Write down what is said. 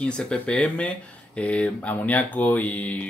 15 ppm, amoníaco y